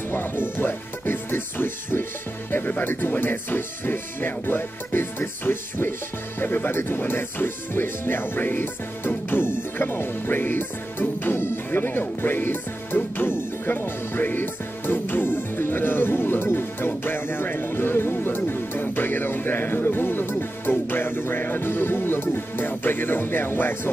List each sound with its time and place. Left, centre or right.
0.1 s speech: left
6.4 s music: left